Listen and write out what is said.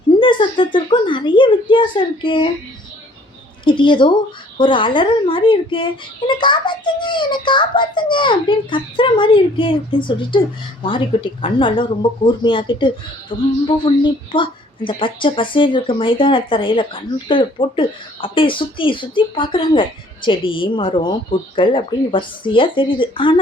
இந்த சத்தத்திற்கும் நிறைய வித்தியாசம் இருக்கே. இது ஏதோ ஒரு அலறல் மாதிரி இருக்கே, என்னை காப்பாற்றுங்க, என்னை காப்பாற்றுங்க அப்படின்னு கத்துற மாதிரி இருக்கே அப்படின்னு சொல்லிட்டு மாரிக்குட்டி கண்ணெல்லாம் ரொம்ப கூர்மையாக்கிட்டு ரொம்ப உன்னிப்பாக அந்த பச்சை பசேல் இருக்க மைதான தரையில் கண்களை போட்டு அப்படியே சுற்றி சுற்றி பார்க்குறாங்க. செடி, மரம், புற்கள் அப்படின்னு வரிசையாக தெரியுது. ஆனால்